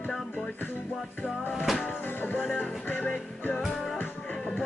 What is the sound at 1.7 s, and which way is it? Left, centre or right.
Music, left.